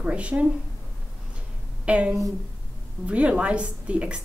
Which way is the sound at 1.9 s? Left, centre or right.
Centre.